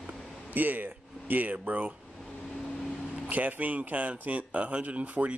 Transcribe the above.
Yeah, bro. Caffeine content 140.